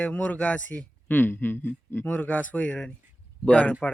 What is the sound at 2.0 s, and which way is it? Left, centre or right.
Speech, left.